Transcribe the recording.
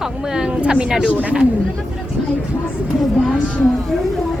ของเมืองทามิลนาดูนะคะ Thai classical dance show.